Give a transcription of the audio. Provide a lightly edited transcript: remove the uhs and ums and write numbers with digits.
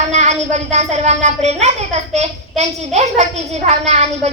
भावना आणि बलिदान सर्वांना प्रेरणा देत असते. त्यांची देशभक्तीची भावना आणि.